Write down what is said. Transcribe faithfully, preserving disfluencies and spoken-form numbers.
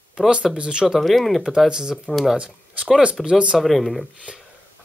Просто без учета времени пытайтесь запоминать. Скорость придет со временем.